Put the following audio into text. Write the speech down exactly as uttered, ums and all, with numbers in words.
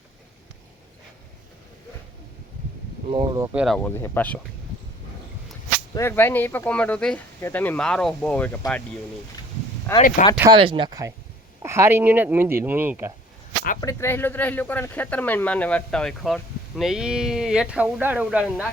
મોડો પહેરાવવો છે પાછો. તો એક ભાઈને એ પણ કોમેન્ટ હતી કે તમે મારો બહુ હોય કે પાડીઓ નહીં, આણી ભાઠાવે જ નખાય, હારી ન્યૂને જ મૂંદી હું ઈ કા આપણે ત્રેહલો ત્રેહલો કરે ને ખેતરમાં માને વાટતા હોય ખડ ને એ હેઠા ઉડાડે ઉડાડે. નાખ.